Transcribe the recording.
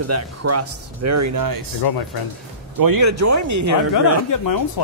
That crust, very nice. Here you go, my friend. Well, you're gonna join me here. I'm getting my own slice.